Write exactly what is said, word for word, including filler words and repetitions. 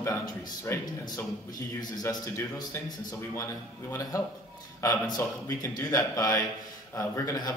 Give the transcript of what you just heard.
Boundaries, right? And so he uses us to do those things, and so we want to we want to help. Um, and so we can do that by uh, we're going to have.